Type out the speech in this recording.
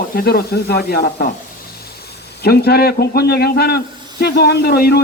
제대로 준수하지 않았다. 경찰의 공권력 행사는 최소한도로.